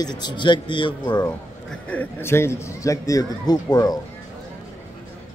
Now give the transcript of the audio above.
The trajectory of the world. Change the trajectory of the hoop world.